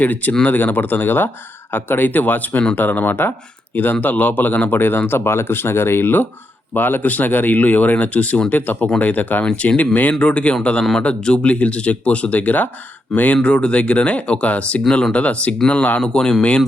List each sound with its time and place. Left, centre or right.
0.0 s speech: left; by 16.6 s centre